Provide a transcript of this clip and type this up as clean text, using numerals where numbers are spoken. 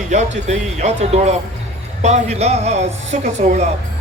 याची देई याच डोळा, पाहिला हा सुख सोहळा.